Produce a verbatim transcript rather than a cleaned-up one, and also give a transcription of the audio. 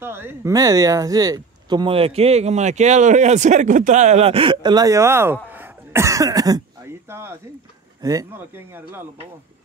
Media, sí. Como de aquí, como de aquí a la orilla del cerco está, la, la ha llevado. Ahí estaba así. Sí. No lo quieren arreglar, los babos.